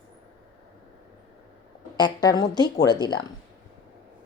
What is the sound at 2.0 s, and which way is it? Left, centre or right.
Speech, centre.